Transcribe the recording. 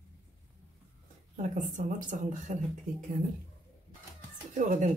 أنا كنستمر حتى غندخل هاد الدقيق كامل صافي، وغادي.